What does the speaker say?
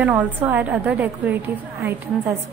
You can also add other decorative items as